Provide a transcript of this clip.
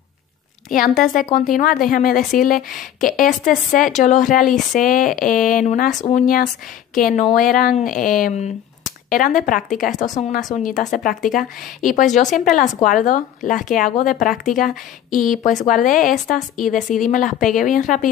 Y antes de continuar, déjame decirle que este set yo lo realicé en unas uñas que no eran de práctica. Estas son unas uñitas de práctica y pues yo siempre las guardo, las que hago de práctica, y pues guardé estas y decidí me las pegué bien rápido.